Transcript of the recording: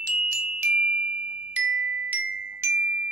(no speech)